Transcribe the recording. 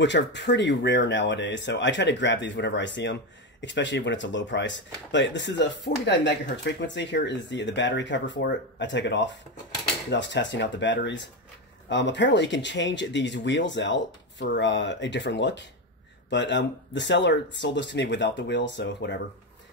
Which are pretty rare nowadays, so I try to grab these whenever I see them, especially when it's a low price. But this is a 49 megahertz frequency. Here is the battery cover for it. I took it off because I was testing out the batteries. Apparently you can change these wheels out for a different look, but the seller sold this to me without the wheels, so whatever.